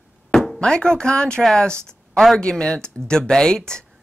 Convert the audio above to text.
Microcontrast argument debate.